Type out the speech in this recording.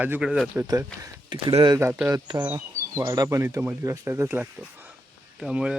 बाजूकडे जातो तर तिकडं जाता जाता वाडा पण इथं मध्ये रस्त्यातच लागतो, त्यामुळे.